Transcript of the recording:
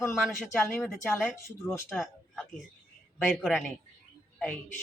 এখন মানুষের চালনির মধ্যে চালে শুধু রসটা আর কি বের করে আনে এই।